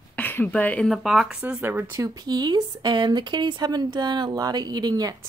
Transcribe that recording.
But in the boxes there were 2 peas, and the kitties haven't done a lot of eating yet.